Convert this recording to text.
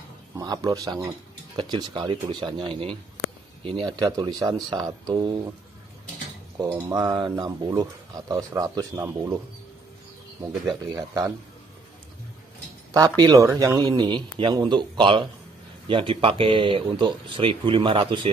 Maaf lur, sangat kecil sekali tulisannya ini. Ini ada tulisan 1,60 atau 160, mungkin tidak kelihatan. Tapi lur, yang ini yang untuk kol yang dipakai untuk 1500 cc.